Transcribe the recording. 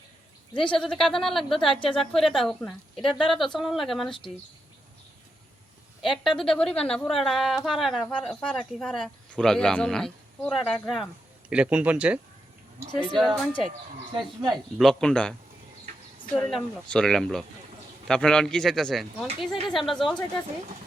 জিনিসটা যদি কাজে না লাগতো তো আচ্ছা যাক করে তা হোক না, এটার দ্বারা তো চলন লাগে মানুষটি। একটা দুটা পরিবার না, পুরাটা ফাড়াটা ফাড়া কি ফাড়া। পুরা গ্রাম না? জল নাই, পুরাটা গ্রাম। এটা কোন পঞ্চায়েত? শেষিবাল পঞ্চায়েত। ব্লক কোনটা? চরিলাম ব্লক। চরিলাম ব্লক। তা আপনারা এখন কি চাইতেছেন? এখন কি চাইতেছি আমরা? জল চাইতেছি।